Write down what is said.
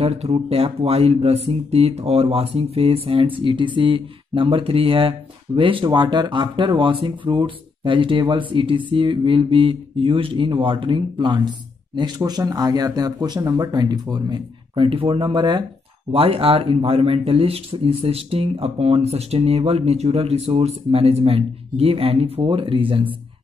Through tap while brushing teeth और washing face, hands etc. Number 3 है waste water after washing fruits, vegetables etc will be used in watering plants. Next question आगे आते हैं अब question number 24 में। 24 number है why are environmentalists insisting upon sustainable natural resource management, give any 4 reasons.